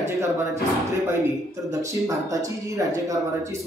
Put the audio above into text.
राज्यकारभाराची सूत्रे पाहिली तर दक्षिण भारताची जी राज्यकारभाराची